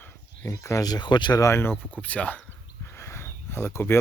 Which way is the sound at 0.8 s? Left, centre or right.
Left.